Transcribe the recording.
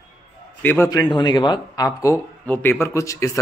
Paper print होने के बाद आपको वो पेपर कुछ इस तरह।